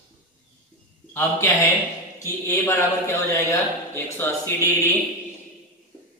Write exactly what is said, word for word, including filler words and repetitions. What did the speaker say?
अब क्या है कि A बराबर क्या हो जाएगा एक सौ अस्सी डिग्री।